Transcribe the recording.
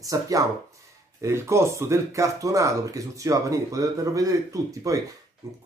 Sappiamo il costo del cartonato, perché sul sito della Panini potete vedere tutti, poi.